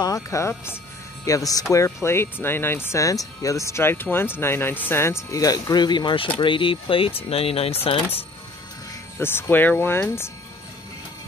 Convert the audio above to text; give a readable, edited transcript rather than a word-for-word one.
Cups. You have the square plates, 99 cents. You have the striped ones, 99 cents. You got Groovy Marcia Brady plates, 99 cents. The square ones.